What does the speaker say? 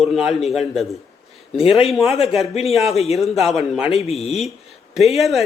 ஒரு நாள் நிகழ்ந்தது. நிறைமாத கர்ப்பிணியாக இருந்த அவன் மனைவி பெயர்.